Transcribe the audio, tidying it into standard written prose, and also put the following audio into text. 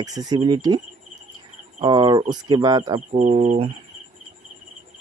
Accessibility, और उसके बाद आपको।